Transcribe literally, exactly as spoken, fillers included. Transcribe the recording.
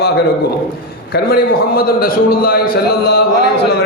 இருக்கும். கண்மணி முகமது ரசூலுல்லாஹி ஸல்லல்லாஹு அலைஹி வஸல்லம்.